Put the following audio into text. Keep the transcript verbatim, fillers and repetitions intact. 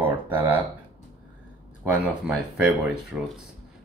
Or tarap, one of my favorite fruits.